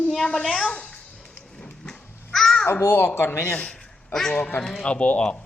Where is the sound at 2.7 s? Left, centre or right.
Left.